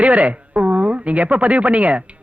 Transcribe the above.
பெரியவரே, நீங்க எப்ப பதிவு பண்ணீங்க?